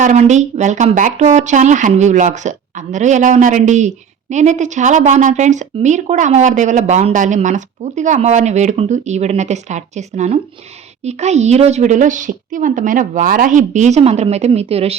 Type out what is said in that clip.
నమస్కారం అండి. Welcome back to our channel Hanvi vlogs. అందరూ ఎలా ఉన్నారండి? నేనైతే చాలా బాగున్నాను ఫ్రెండ్స్. మీరు కూడా అమ్మవారి దయ వల్ల బాగుండాలని మనస్ఫూర్తిగా అమ్మవారిని వేడుకుంటూ ఈ వీడియోని అయితే స్టార్ట్ చేస్తున్నాను. ఇక ఈ రోజు వీడియోలో శక్తివంతమైన వారాహి బీజ మంత్రం అయితే మీతో ఈరోజు